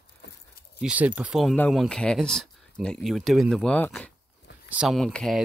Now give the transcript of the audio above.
You said before no one cares. You know, you were doing the work. Someone cared.